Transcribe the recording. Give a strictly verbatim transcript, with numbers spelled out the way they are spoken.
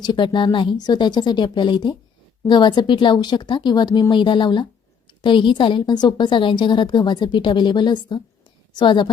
चिकटणार नाही. सो त्याच्यासाठी आपल्याला इथे गव्हाचं पीठ लावू शकता किंवा तुम्ही मैदा लावला तरीही चालेल, पण सोपं सगळ्यांच्या घरात गव्हाचं पीठ अवेलेबल असतं. सो आज आपण.